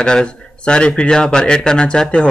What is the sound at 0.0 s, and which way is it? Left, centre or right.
A man's voice, centre.